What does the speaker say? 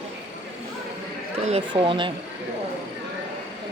Телефони.